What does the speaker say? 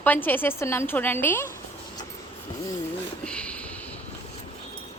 Open చేసేస్తున్నాం చూడండి.